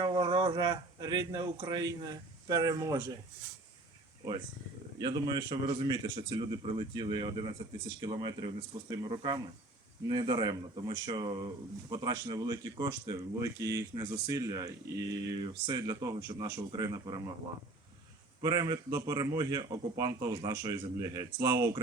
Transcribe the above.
Ворожа, рідна Україна переможе. Ось. Я думаю, що ви розумієте, що ці люди прилетіли 11 тисяч кілометрів не з пустими руками. Не даремно, тому що потрачені великі кошти, великі їхнє зусилля і все для того, щоб наша Україна перемогла. Вперед до перемоги, окупантів з нашої землі геть. Слава Україні!